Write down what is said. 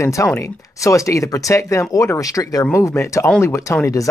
Tony, so as to either protect them or to restrict their movement to only what Tony desires.